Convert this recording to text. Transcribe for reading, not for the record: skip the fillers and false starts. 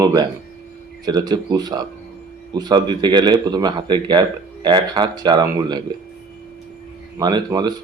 ব্যায়াম, সেটা হচ্ছে push up. Push up দিতে গেলে প্রথমে হাতের গ্যাপ 1 হাত 4 আঙুল নেবে, মানে তোমাদের।